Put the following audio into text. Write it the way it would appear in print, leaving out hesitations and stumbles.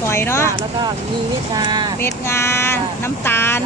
อยเนาะ จ้ะแล้วก็มีเม็ดงา เม็ดงา น้ำตาล